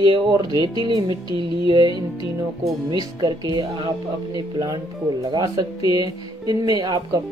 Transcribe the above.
और रेतीली मिट्टी ली है। इन तीनों को मिक्स करके आप अपने प्लांट को लगा सकते हैं। इनमें आपका।